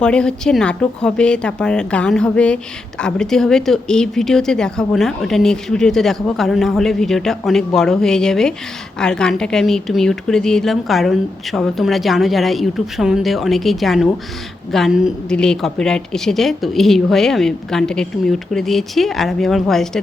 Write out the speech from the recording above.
পরে হচ্ছে নাটক হবে, তারপর গান হবে, আবৃত্তি হবে। তো এই ভিডিওতে দেখাবো না, ওটা নেক্সট ভিডিওতে দেখাবো, কারণ না হলে ভিডিওটা অনেক বড় হয়ে যাবে। আর গানটাকে আমি একটু মিউট করে দিয়ে দিলাম, কারণ সব তোমরা জানো, যারা ইউটিউব সম্বন্ধে অনেকেই জানো, গান দিলে কপিরাইট এসে যায়। তো এই ভয়ে আমি গানটাকে একটু মিউট করে দিয়েছি। আর আমি আমার ভয়েসটা।